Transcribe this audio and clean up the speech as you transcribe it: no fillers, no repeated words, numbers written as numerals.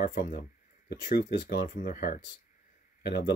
From them. The truth is gone from their hearts, and of the